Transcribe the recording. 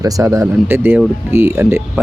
ప్రసాదాలు అంటే దేవుడికి అంటే.